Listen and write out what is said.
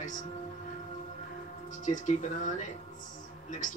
Just keep an eye on it. Looks